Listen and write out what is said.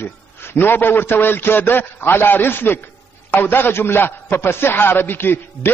نو به ورته ویل کېده علی رسلک، او دغه جمله په فصیحه عربي کې.